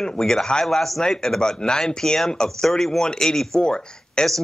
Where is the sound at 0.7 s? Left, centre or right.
Centre.